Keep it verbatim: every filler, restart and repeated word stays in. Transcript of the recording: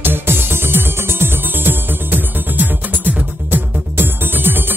(no speech)